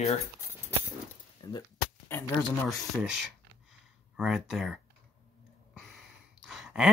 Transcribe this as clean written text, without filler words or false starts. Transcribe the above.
Here. And there's another fish right there.